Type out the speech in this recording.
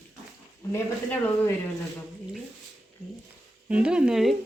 ഉണ്ണിയപ്പത്തിന്റെ vlog വരുമല്ലോ അപ്പം. എന്ത് വന്നത്?